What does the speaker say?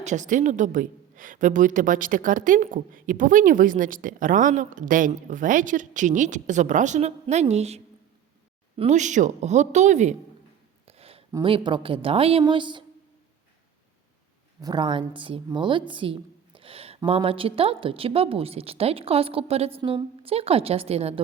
Частину доби. Ви будете бачити картинку і повинні визначити: ранок, день, вечір чи ніч зображено на ній. Ну що, готові? Ми прокидаємось вранці. Молодці. Мама чи тато, чи бабуся читають казку перед сном. Це яка частина доби?